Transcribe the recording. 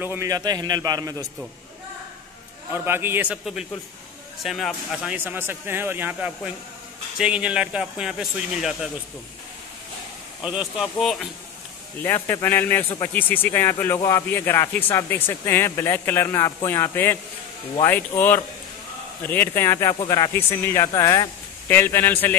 लोगो मिल जाता है handle bar में दोस्तों। और बाकी ये सब तो बिल्कुल सेम है, आप आसानी समझ सकते हैं। और यहाँ पे आपको check engine light का आपको यहाँ पे स्विच मिल जाता है दोस्तों। और दोस्तों आपको लेफ्ट पैनल में 125 सीसी का यहाँ पे लोगो, आप ये ग्राफिक्स आप देख सकते हैं ब्लैक कलर में आपको यहाँ पे वाइट और रेड का यहाँ पे आपको ग्राफिक्स से मिल जाता है। टेल पैनल से।